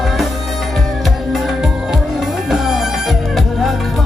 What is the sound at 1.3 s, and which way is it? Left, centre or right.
Music, centre.